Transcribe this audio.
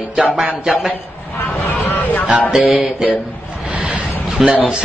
ចង់បានអញ្ចឹងទេអត់ទេទៀតនឹង។